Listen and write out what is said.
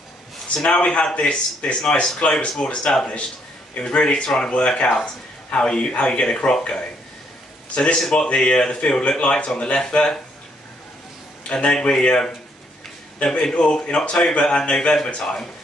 So now we had this nice clover sward established, it was really trying to work out how you get a crop going. So this is what the field looked like on the left there. And then in October and November time,